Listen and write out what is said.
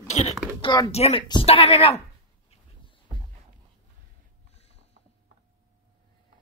Get it. God damn it. Stop it, people!